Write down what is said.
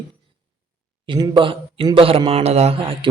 இன்பகரமானதாக ஆக்கி.